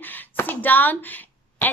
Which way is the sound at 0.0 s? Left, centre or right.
Left.